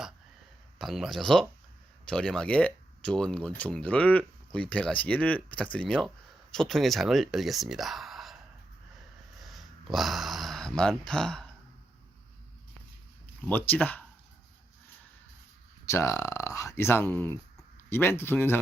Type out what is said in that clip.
방문하셔서 저렴하게 좋은 곤충들을 구입해 가시기를 부탁드리며 소통의 장을 열겠습니다. 와, 많다. 멋지다. 자, 이상 이벤트 동영상.